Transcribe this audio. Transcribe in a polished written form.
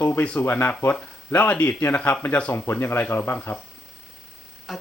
ตูไปสู่อนาคต แล้วอดีตเนี่ยนะครับมันจะส่งผลอย่างไรกับเราบ้างครับ